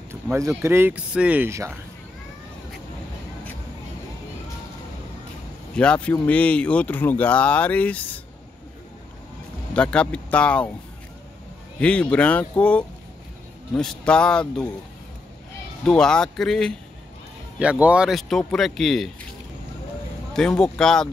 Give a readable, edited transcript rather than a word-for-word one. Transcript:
Mas eu creio que seja. Já filmei outros lugares da capital Rio Branco, no estado do Acre, e agora estou por aqui. Tem um bocado.